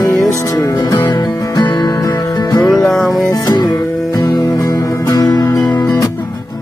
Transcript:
Used to along with you.